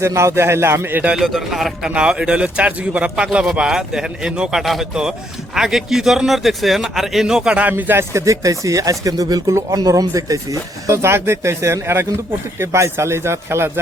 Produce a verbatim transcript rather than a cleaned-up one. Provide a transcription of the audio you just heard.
যে নাও দেখাইলাম, এটা হলো ধরেন আর একটা নাও, এটা হলো চারযুগি পাড়া পাগলা বাবা। দেখেন এই নৌকাটা হয়তো আগে কি ধরনের দেখছেন, আর এই নৌকাটা আমি যে আজকে দেখতেছি, আজকে কিন্তু বিলকুল অন্যরকম দেখতেছি। তো যাক দেখতেছেন এরা কিন্তু প্রত্যেকটা বাইসাল এই যা খেলা।